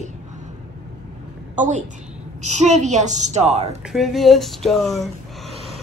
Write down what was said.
Oh wait, Trivia Star. Trivia Star.